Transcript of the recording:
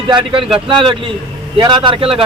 त्या ठिकाणी घटना घडली 13 तारखेला.